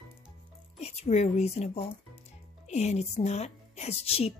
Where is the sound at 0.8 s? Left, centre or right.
Left.